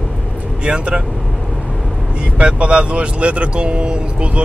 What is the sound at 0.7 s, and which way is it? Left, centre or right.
Speech, right.